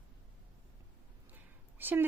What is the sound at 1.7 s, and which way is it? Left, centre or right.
Speech, right.